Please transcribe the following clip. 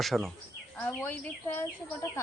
বসানো। আর ওই দিকটা আছে কটা।